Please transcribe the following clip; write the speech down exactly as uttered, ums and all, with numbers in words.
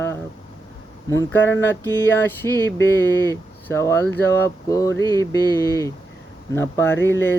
মুনকার নাকি আসিবে, সওয়াল জবাব করিবে, না পারিলে।